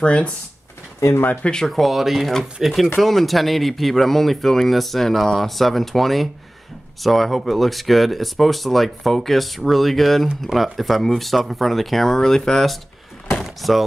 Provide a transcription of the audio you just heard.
Difference in my picture quality. It can film in 1080p, but I'm only filming this in 720. So I hope it looks good. It's supposed to like focus really good if I move stuff in front of the camera really fast. So.